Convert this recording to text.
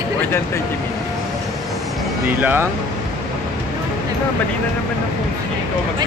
More than 30 minutes. Di lang. Ano, mali na naman ako. Ikaw.